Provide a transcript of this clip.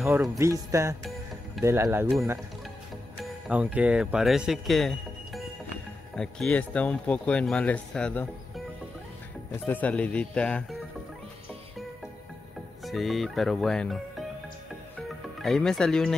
Mejor vista de la laguna, aunque parece que aquí está un poco en mal estado esta salidita. Sí, pero bueno, ahí me salió una.